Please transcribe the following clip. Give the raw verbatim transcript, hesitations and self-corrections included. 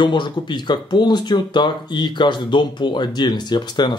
Его можно купить как полностью, так и каждый дом по отдельности. Я постоянно